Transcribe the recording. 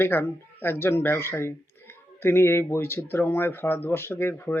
খান একজন ব্যবসায়ী। তিনি এই বৈচিত্র্যময় ভারতবর্ষকে ঘুরে।